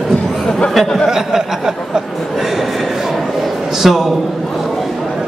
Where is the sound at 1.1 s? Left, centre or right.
Centre.